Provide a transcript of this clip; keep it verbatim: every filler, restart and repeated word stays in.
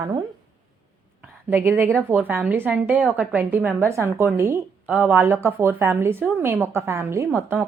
దగ్గర దగ్గర four families అంటే ఒక ట్వంటీ మెంబర్స్ అనుకోండి. వాళ్ళొక ఫోర్ ఫ్యామిలీస్, మేము ఒక ఫ్యామిలీ, మొత్తం.